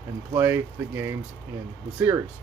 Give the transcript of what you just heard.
and play the games in the series.